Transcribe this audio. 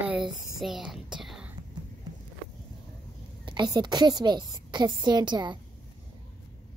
Santa. I said Christmas, 'cause Santa.